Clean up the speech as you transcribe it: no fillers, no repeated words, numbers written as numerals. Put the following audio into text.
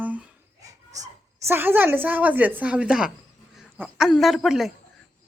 6 झाले, 6 वाजलेत, 6:10. अंधार पडलाय.